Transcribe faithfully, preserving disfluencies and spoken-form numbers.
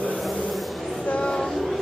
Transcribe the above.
So.